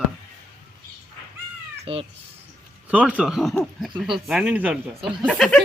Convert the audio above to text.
சோல்ஸோ? Running சோல்ஸோ?